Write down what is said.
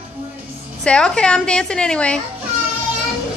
Say, okay, I'm dancing anyway.